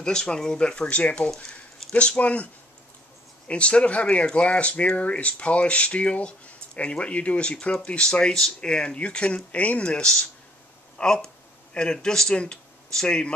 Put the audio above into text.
This one a little bit, for example. This one, instead of having a glass mirror, is polished steel. And what you do is you put up these sights, and you can aim this up at a distant, say,